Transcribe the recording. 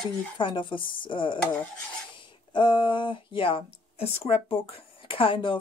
Be kind of a yeah, a scrapbook kind of.